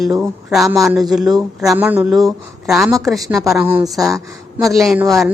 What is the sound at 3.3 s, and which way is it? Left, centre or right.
A woman's voice, centre.